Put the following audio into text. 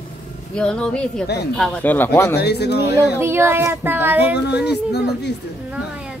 Yo no vi si yo estaba. Solo la Juana. Ni los vi yo, ella estaba adentro. No nos viste. No, ella.